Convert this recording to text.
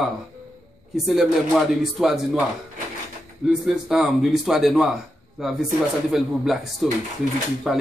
Qui célèbre les mois de l'histoire du noir, de l'histoire des Noirs. Festival sa te fè l pou Black History, se di ki pale.